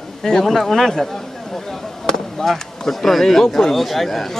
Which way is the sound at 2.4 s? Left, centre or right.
Centre.